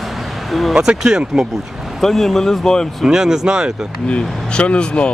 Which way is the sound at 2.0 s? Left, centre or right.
Centre.